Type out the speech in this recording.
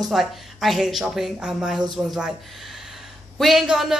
Like, I hate shopping, and my husband's like, we ain't got no